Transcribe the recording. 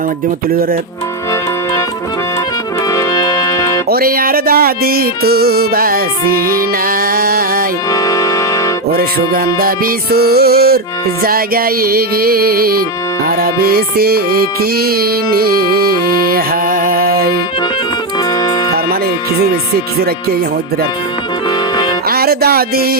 মাধ্যমে তুলি ধরের। ওরে আঁর দাদি তো বাঁচি নাই, ওরে সুগন্ধা বিচর জাগা এগিন আঁরা বেচি কিনি হাই। তার মানে কিছু বেচছে, কিছু রাইক্যে, এই হইদ্দে আর কি। আঁর দাদি